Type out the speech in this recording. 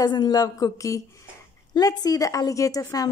Doesn't love Cookie? Let's see the alligator family.